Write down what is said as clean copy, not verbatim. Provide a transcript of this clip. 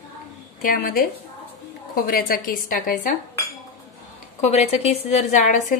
त्यामध्ये खोबऱ्याचा किस टाकायचा. खोबऱ्याचा किस जर जाड असेल.